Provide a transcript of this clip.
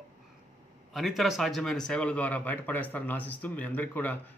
అనితర సాధ్యమైన సేవల ద్వారా బయటపడేస్తారని ఆశిస్తూ మీ అందరికీ కూడా.